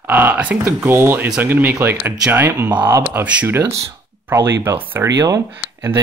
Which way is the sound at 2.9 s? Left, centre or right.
Right.